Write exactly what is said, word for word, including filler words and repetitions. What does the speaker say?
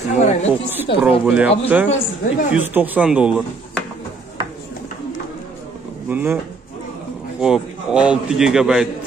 Note to'qqiz Pro bo'lyapti, ikki yuz to'qson dollar. Buni, xo'p, olti gigabayt.